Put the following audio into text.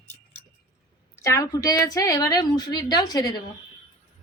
চাল ফুটে গেছে, এবারে মুসুরির ডাল ছেড়ে দেবো।